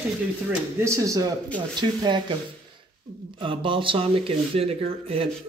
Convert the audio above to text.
I do three. This is a 2-pack of balsamic and vinegar and